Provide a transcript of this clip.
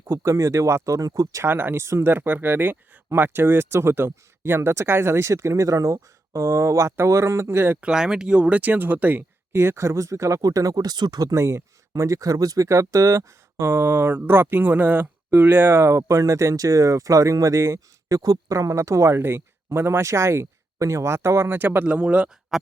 खूप कमी होते. वातावरण खूप छान आणि सुंदर प्रकारे मागच्या वेळेसचं होतं. यंदाचं काय झालं शेतकरी मित्रांनो, वातावरण म्हणजे क्लायमेट एवढं चेंज होतं आहे की हे खरबूज पिकाला कुठं ना कुठं सूट होत नाही आहे. म्हणजे खरबूज पिकात ड्रॉपिंग होणं, पिवळ्या पडणं त्यांचे फ्लॉवरिंगमध्ये, हे खूप प्रमाणात वाढलं आहे. मधमाशी आहे, पण या वातावरणाच्या बदलामुळं.